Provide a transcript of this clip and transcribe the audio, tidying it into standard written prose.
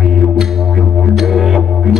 (no speech)